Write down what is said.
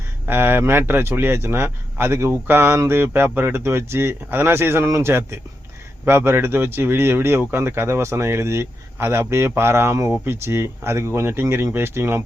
மேட்ரை சொல்லியாச்சுன்னா அதுக்கு உட்காந்து பேப்பர் எடுத்து வச்சு, அதனால் சீசனும் சேர்த்து பேப்பர் எடுத்து வச்சு விடிய விடிய உட்காந்து கதை வசனம் எழுதி அதை அப்படியே பாராமல் ஒப்பிச்சு அதுக்கு கொஞ்சம் டிங்கரிங் பேஸ்டிங்லாம்.